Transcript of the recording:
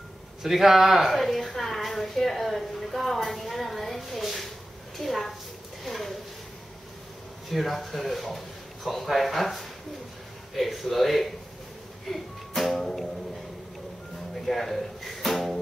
สวัสดีค่ะ สวัสดีค่ะ หนูชื่อเอิญแล้วก็วันนี้ก็จะมาเล่นเพลงที่รักเธอ ที่รักเธอของใครคะ เอกสุรเลข ไม่แก้เลย